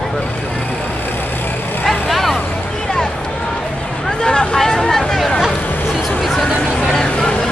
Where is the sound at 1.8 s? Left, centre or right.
Centre.